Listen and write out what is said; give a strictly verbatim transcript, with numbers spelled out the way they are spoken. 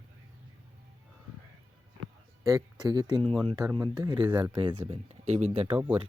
এক থেকে তিন ঘন্টার মধ্যে রেজাল্ট পেয়ে যাবেন। এই বিদ্যাটাও পরীক্ষা।